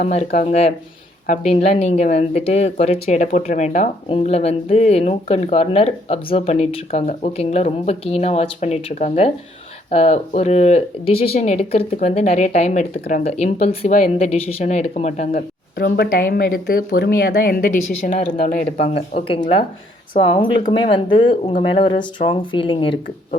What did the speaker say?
இருக்காங்க அப்படின்லாம் நீங்கள் வந்துட்டு குறைச்சி எடை போட்டுற வேண்டாம். உங்களை வந்து nook and corner observe பண்ணிகிட்ருக்காங்க, ஓகேங்களா? ரொம்ப கீனாக வாட்ச் பண்ணிகிட்ருக்காங்க. ஒரு டிசிஷன் எடுக்கிறதுக்கு வந்து நிறைய டைம் எடுத்துக்கிறாங்க. இம்பல்சிவாக எந்த டிசிஷனும் எடுக்க மாட்டாங்க. ரொம்ப டைம் எடுத்து பொறுமையாக தான் எந்த டிசிஷனாக இருந்தாலும் எடுப்பாங்க, ஓகேங்களா? ஸோ அவங்களுக்குமே வந்து உங்கள் மேலே ஒரு ஸ்ட்ராங் ஃபீலிங் இருக்குது.